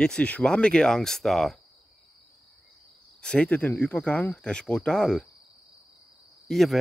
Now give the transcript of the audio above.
Jetzt ist schwammige Angst da. Seht ihr den Übergang? Der ist brutal. Ihr